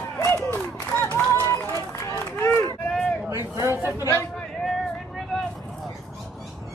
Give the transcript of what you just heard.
Barrel something up. Right here in rhythm.